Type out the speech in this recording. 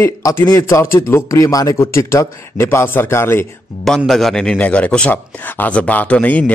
अति नै चर्चित लोकप्रिय मानेको टिकटक नेपाल सरकारले बन्द गर्ने निर्णय गरेको छ। आजबाट नै।